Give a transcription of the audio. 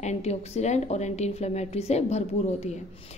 Antioxidant और anti inflammatory से भरपूर होती है।